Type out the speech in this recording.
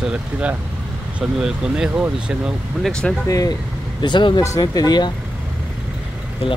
Se retira su amigo el Conejo diciendo deseando un excelente día. Que la